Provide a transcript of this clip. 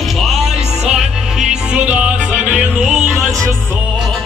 Вальса и сюда заглянул на часок.